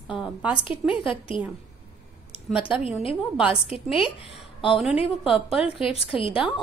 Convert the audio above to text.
Basket में रख दिया। मतलब इन्होंने वो बास्केट में उन्होंने वो पर्पल ग्रेप्स खरीदा।